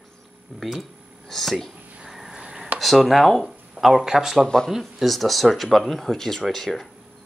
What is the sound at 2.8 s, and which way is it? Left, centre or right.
Speech, centre.